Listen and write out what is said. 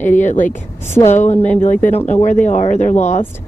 Idiot, like slow and maybe like they don't know where they are, they're lost.